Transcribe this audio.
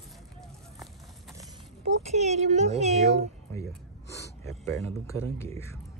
Porque ele morreu. Morreu. Aí, ó. É a perna do caranguejo.